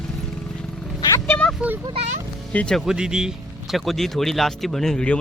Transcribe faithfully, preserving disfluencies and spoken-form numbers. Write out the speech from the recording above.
आत्या, मग फुल कुठं आहे? ही छकू दीदी, छकू दीदी थोडी लाजती म्हणून व्हिडिओ.